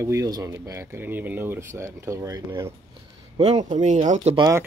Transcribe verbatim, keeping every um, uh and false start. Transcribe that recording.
Wheels on the back. I didn't even notice that until right now. Well, I mean, out the box.